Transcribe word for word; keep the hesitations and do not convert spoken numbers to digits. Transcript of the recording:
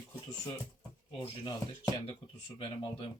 Kutusu orijinaldir. Kendi kutusu, benim aldığım.